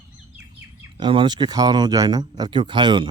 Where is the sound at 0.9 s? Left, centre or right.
Centre.